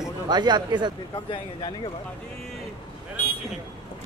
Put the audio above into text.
बाजी आपके साथ। फिर कब जाएंगे? जाने के बाद।